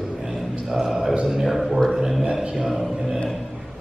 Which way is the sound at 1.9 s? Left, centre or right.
Centre.